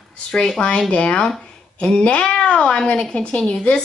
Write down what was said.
Straight line down. And now I'm going to continue this.